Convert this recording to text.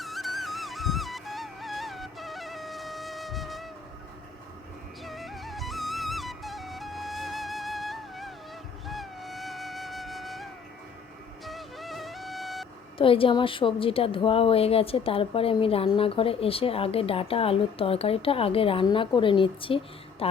তো এই যে আমার সবজিটা ধোয়া হয়ে গেছে, তারপরে আমি রান্নাঘরে এসে আগে ডাঁটা আলুর তরকারিটা আগে রান্না করে নিচ্ছি।